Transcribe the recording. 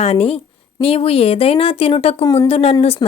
కానీ నీవు ఏదైనా తినుటకు ముందు నన్ను